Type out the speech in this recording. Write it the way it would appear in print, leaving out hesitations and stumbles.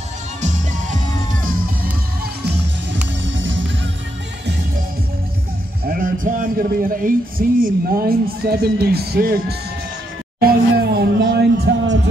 And our time going to be an 18.976. One now, 9 times.